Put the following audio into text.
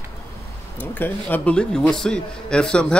Okay, I believe you. We'll see. And if something